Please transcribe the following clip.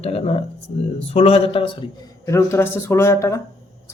টাকা না, 16,000 টাকা, সরি, এটার উত্তর আসছে 16,000 টাকা।